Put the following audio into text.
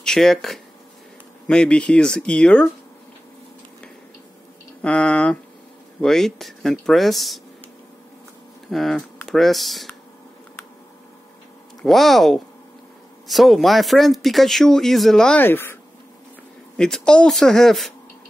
Check maybe his ear. Wait and press. Press. Wow! So my friend Pikachu is alive. It also have